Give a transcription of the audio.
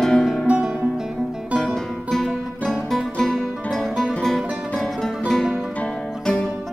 (no speech)